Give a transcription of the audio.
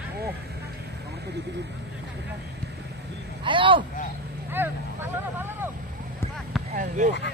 Oh. Nomor 7. Ayo. Ayo, Palero.